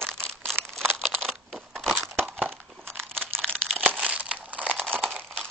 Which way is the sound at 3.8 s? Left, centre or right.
Centre.